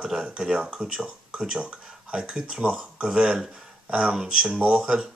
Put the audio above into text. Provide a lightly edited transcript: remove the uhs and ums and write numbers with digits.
Gu leòr cuideachd. Tha e cudromach gu bheil sinn mothachail.